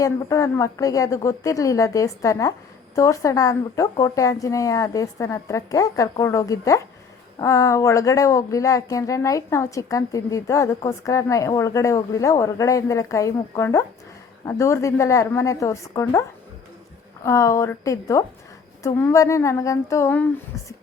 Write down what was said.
ಅಂದ್ಬಿಟ್ಟು ನನ್ನ ಮಕ್ಕಳಿಗೆ ಅದು ಗೊತ್ತಿರಲಿಲ್ಲ ದೇವಸ್ಥಾನ, ತೋರ್ಸೋಣ ಅಂದ್ಬಿಟ್ಟು ಕೋಟೆ ಆಂಜನೇಯ ದೇವಸ್ಥಾನ ಹತ್ರಕ್ಕೆ ಕರ್ಕೊಂಡೋಗಿದ್ದೆ. ಒಳಗಡೆ ಹೋಗಲಿಲ್ಲ, ಯಾಕೆಂದರೆ ನೈಟ್ ನಾವು ಚಿಕನ್ ತಿಂದಿದ್ದು, ಅದಕ್ಕೋಸ್ಕರ ಒಳಗಡೆ ಹೋಗಲಿಲ್ಲ. ಹೊರಗಡೆಯಿಂದಲೇ ಕೈ ಮುಕ್ಕೊಂಡು ದೂರದಿಂದಲೇ ಅರಮನೆ ತೋರಿಸ್ಕೊಂಡು ಹೊರಟಿದ್ದು. ತುಂಬಾ ನನಗಂತೂ.